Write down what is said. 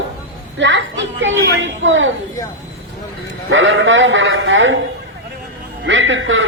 பிளாஸ்டிக்கை ஒழிப்போம். வளர்ப்போம் வளர்ப்போம், வீட்டுக்கு ஒரு.